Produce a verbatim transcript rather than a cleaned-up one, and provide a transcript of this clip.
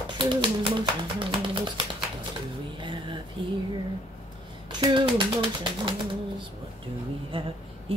True Emotionals, what do we have here? True Emotionals, what do we have